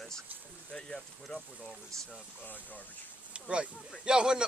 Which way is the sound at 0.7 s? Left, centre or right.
Centre.